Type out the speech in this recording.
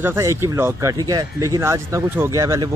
था एक ही व्लॉग का, ठीक है, लेकिन आज इतना कुछ हो गया है। पहले वो।